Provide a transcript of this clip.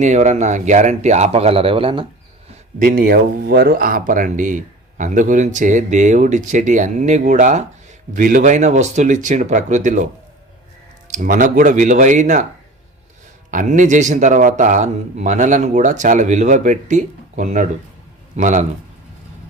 ఎవరన్నా గ్యారంటీ ఆపగలరా? ఎవరన్నా? దీన్ని ఎవ్వరు ఆపరండి. అందుగురించే దేవుడిచ్చేటి అన్నీ కూడా విలువైన వస్తువులు ఇచ్చిండు ప్రకృతిలో. మనకు కూడా విలువైన అన్నీ చేసిన తర్వాత మనలను కూడా చాలా విలువ పెట్టి కొన్నాడు మనను.